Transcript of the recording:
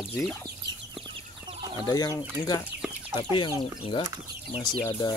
Ada yang enggak, tapi yang enggak masih ada.